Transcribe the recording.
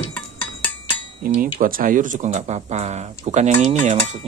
Ini buat sayur juga nggak apa-apa. Bukan yang ini ya maksudnya.